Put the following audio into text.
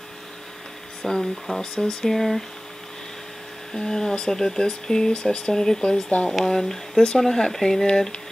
Some crosses here. And I also did this piece. I still need to glaze that one. This one I had painted.